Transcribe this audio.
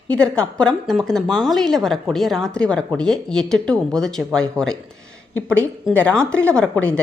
இதற்கு அப்புறம் நமக்கு இந்த மாலையில் வரக்கூடிய ராத்திரி வரக்கூடிய 8 to 9 செவ்வாய் ஹோரை. இப்படி இந்த ராத்திரியில் வரக்கூடிய இந்த